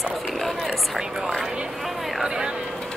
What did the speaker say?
Selfie mode this hardcore. Yeah.